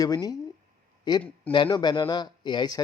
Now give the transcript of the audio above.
Gemini এর nano banana AI.